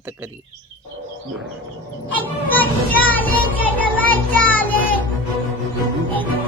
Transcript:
કરીએ.